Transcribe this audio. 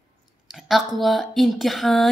أقوى امتحان.